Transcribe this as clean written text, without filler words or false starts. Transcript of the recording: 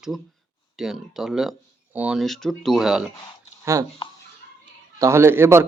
To 10, তাহলে 1:2 হয়ে গেল। হ্যাঁ, তাহলে এবার।